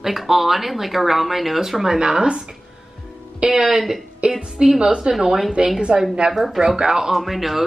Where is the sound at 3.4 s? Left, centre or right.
Right.